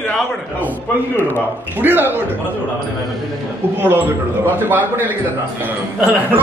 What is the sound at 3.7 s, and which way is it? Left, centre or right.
A man's voice, right.